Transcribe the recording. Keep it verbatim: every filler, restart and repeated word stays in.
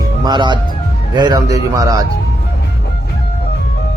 મહારાજ, જય રામદેવજી મહારાજ.